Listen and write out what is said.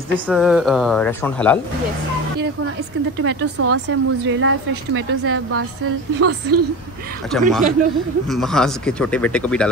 Is this restaurant halal? Yes. ये देखो ना, इसके अंदर टोमेटो सॉस है, मोज़रेला है, फ्रेश टोमेटोज है, बासल। अच्छा, मास के छोटे बेटे को भी डाला।